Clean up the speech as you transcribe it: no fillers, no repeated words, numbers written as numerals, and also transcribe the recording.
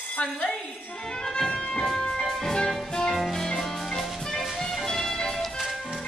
I'm late.